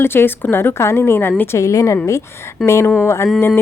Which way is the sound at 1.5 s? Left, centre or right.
Left.